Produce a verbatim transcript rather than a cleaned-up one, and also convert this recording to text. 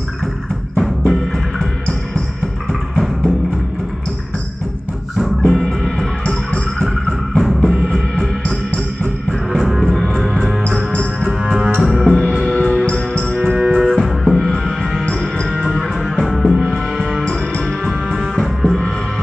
(no speech)